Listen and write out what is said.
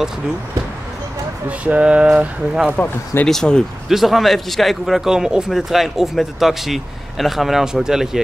Dat gedoe. Dus we gaan het pakken. Nee, dit is van Ruud. Dus dan gaan we eventjes kijken hoe we daar komen. Of met de trein of met de taxi. En dan gaan we naar ons hotelletje.